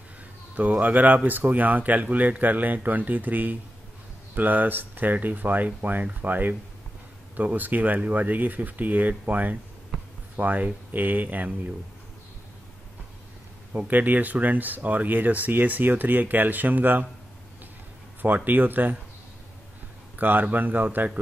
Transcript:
तो अगर आप इसको यहाँ कैलकुलेट कर लें 23 प्लस 35.5, तो उसकी वैल्यू आ जाएगी 58.5 AMU। Okay dear students, और ये जो CaCO3 है कैल्शियम का 40 होता है, कार्बन का होता है।